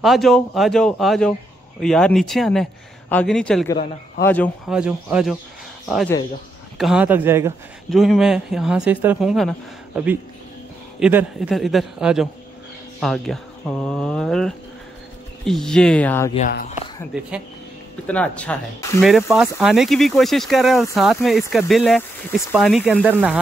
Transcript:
आ जाओ आ जाओ आ जाओ यार, नीचे आना है, आगे नहीं चल कर आना। आ जाओ आ जाओ आ जाओ, आ जाएगा। कहाँ तक जाएगा? जो ही मैं यहाँ से इस तरफ होऊंगा ना, अभी इधर इधर इधर आ जाओ, आ गया। और ये आ गया। देखें कितना अच्छा है। मेरे पास आने की भी कोशिश कर रहा है और साथ में इसका दिल है इस पानी के अंदर नहा।